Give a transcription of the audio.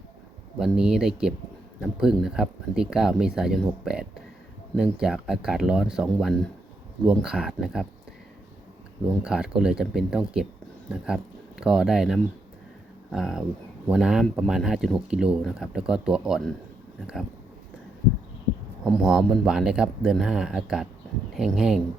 วันนี้ได้เก็บน้ำผึ้งนะครับวันที่ 9 เมษายน 68 เนื่องจากอากาศร้อน 2 วันรวงขาดนะครับ รวงขาดก็เลยจำเป็นต้องเก็บนะครับ ก็ได้น้ำหัวน้ำประมาณ 5.6 กิโลนะครับ แล้วก็ตัวอ่อนนะครับ หอมๆหวานๆเลยครับ เดือน 5 อากาศแห้งๆ